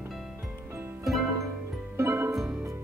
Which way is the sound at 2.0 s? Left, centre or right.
Right.